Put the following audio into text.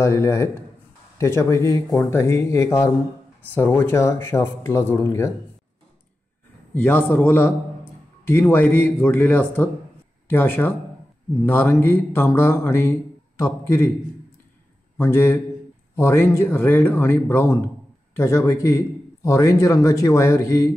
आलेले आहेत. त्याच्यापैकी कोणताही एक आर्म सर्वोच्या शाफ्टला जोडून घ्या. या सर्वला तीन वायरी जोडलेल्या असतात, त्या अशा नारंगी, तांबडा आणि तपकिरी, म्हणजे ऑरेंज, रेड आणि ब्राऊन. त्याच्यापैकी ऑरेंज रंगाची वायर ही.